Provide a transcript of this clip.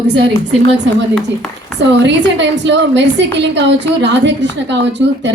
ఒకసారి సినిమాకి సంబంధించి. సో రీసెంట్ టైమ్స్లో మెర్సీ కిల్లింగ్ కావచ్చు, రాధే కృష్ణ కావచ్చు, తెర